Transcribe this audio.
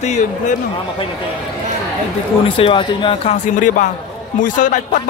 ទីផ្លេន 20នាទី ពីគូនេះសេវាចេញមកខាងសៀមរាបបាទមួយសើដាច់ប៉ាត់។